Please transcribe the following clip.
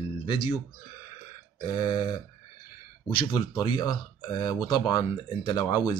الفيديو وشوفوا الطريقة. وطبعا انت لو عاوز.